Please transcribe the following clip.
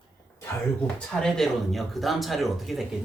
결국 차례대로는요. 그 다음 차례로 어떻게 됐겠니?